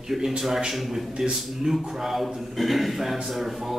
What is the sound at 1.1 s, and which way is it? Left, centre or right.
Speech, centre.